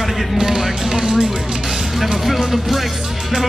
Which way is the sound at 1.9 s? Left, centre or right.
Centre.